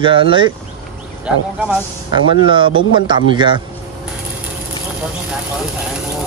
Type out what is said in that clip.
Kìa anh Lý. Dạ con cảm ơn. Ăn bánh bún bánh tằm gì kìa.